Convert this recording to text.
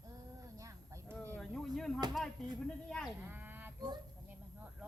เออย่างไป เอออายุยืนฮอด100 ปีพุ่นได้ยาย สาธุคะแนนมันฮอด